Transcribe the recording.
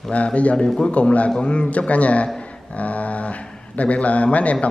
Và bây giờ điều cuối cùng là cũng chúc cả nhà, đặc biệt là mấy anh em.